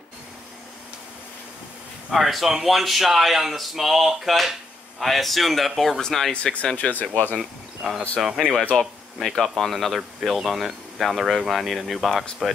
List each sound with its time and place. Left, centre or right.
2.0 s speech: centre
6.4 s speech: left
7.3 s speech: centre
8.7 s speech: centre
9.2 s speech: centre